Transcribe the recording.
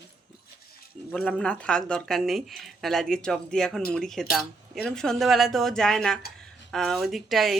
বললাম না থাক, দরকার নেই, নাহলে আজকে চপ দিয়ে এখন মুড়ি খেতাম। এরকম সন্ধ্যেবেলায় তো ও যায় না ওদিকটায়।